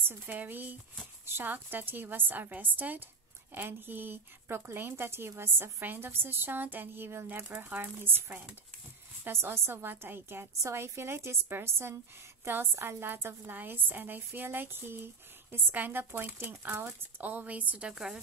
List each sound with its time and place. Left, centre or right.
0.0 s speech: right
9.2 s speech: right; by 18.2 s centre